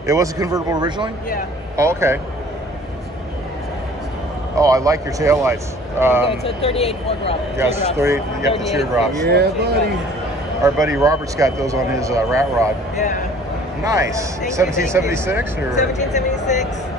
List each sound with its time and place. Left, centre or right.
0.0 s speech: centre
4.6 s speech: centre
6.4 s speech: left
7.5 s speech: centre
8.5 s speech: centre
9.2 s speech: right
10.6 s speech: centre
13.8 s speech: centre
15.9 s speech: left